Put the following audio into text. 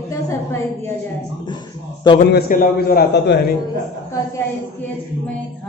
क्या सरप्राइज दिया जाए? तो अपन को इसके अलावा कुछ और आता तो है नहीं। तो इसका क्या स्केच में।